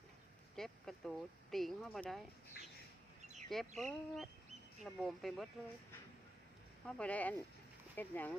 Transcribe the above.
เจ็บกระโต ติงเฮาบ่ได้ เจ็บเบิด ระบมไปเบิดเลย เฮาบ่ได้อันเฮ็ดหยัง